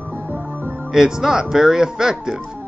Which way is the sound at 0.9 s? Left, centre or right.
Centre.